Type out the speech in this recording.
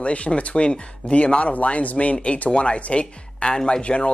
Between the amount of lion's mane 8 to 1 I take and my general